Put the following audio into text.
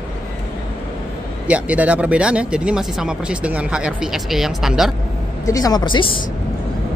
Ya, tidak ada perbedaan ya. Jadi ini masih sama persis dengan HR-V SE yang standar. Jadi sama persis.